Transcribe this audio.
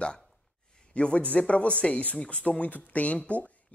E eu vou dizer para você, isso me custou muito tempo.